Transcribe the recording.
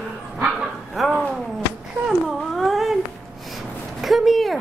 Oh, come on. Come here.